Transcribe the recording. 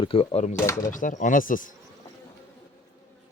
Arımız arkadaşlar. Anasız.